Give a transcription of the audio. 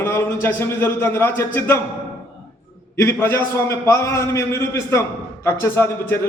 4 నుంచి అసెంబ్లీ జరుగుతుంది, రా చర్చిద్దాం. ఇది ప్రజాస్వామ్య పాలన అని మేము నిరూపిస్తాం. కక్ష సాధింపు చర్యలు.